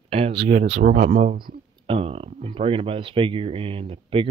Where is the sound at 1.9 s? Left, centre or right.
Right.